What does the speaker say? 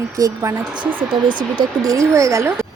Cake বানাচ্ছি, সেটা রেসিপিটা একটু দেরি হয়ে গেল।